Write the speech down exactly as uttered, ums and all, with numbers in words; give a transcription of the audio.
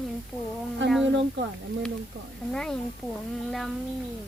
เห็นปู่องค์ เอามือ ดำ ลงก่อนเอามือลงก่อน ฝันว่าเห็นปู่องค์ดำมี